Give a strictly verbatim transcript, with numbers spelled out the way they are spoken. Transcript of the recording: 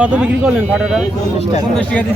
কত বিক্রি করলেন ফাটাটা? পঞ্চাশ টাকা।